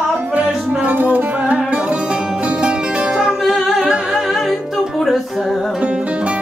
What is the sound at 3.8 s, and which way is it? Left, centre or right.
Humming, centre.